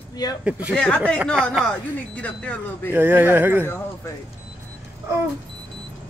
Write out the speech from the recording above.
Yep. Yeah, I think, no, you need to get up there a little bit. Yeah. Your whole face. Oh.